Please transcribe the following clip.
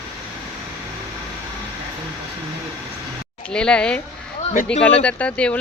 घातलेला आहे. तर निघालो आता देवला.